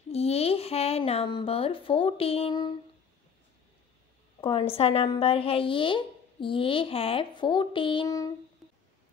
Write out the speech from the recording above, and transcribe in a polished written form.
ये है नंबर 14। कौन सा नंबर है ये? ये है 14।